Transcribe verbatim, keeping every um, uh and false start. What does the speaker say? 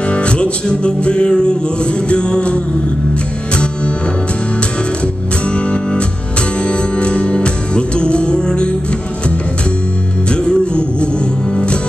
Clutching the barrel of your gun. But the warning, never a war.